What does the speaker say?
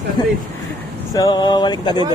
So, balik kita dito.